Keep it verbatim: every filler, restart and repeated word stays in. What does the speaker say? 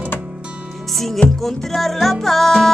sin encontrar la paz.